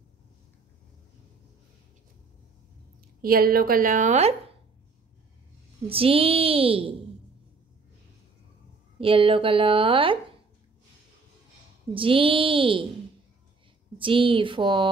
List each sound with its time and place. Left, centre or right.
3.2 s a woman's voice: right
5.9 s speech: right
9.0 s speech: right
11.9 s speech: right
13.9 s speech: right